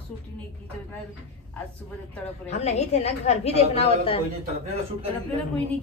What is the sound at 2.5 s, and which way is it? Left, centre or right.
A woman's voice, left.